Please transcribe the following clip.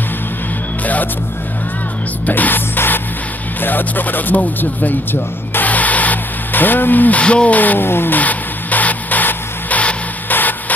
Space. Motivator. Enzo.